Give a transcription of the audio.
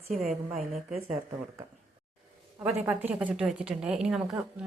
വേകുമ്പോൾ അതിലേക്ക് ചേർത്ത് കൊടുക്കാം. അപ്പോൾ അതേ പത്തിരിയൊക്കെ ചുട്ട് വെച്ചിട്ടുണ്ട്. ഇനി നമുക്ക്